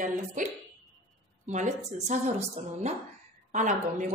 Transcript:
እያለፍኩኝ ማለት ሰፈር ውስጥ ነው እና አላውቀውም።